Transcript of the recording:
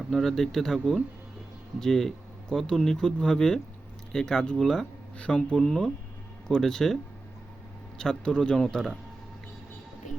আপনারা দেখতে থাকুন যে কত নিখুঁতভাবে এই কাজগুলা সম্পূর্ণ করেছে ছাত্র জনতারা।